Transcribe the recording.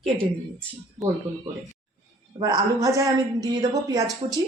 কেটে নিয়েছি গোল গোল করে। এবার আলু ভাজায় আমি দিয়ে দেবো পেঁয়াজ কুচি।